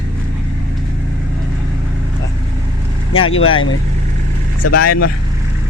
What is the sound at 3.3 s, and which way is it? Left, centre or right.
Speech, left.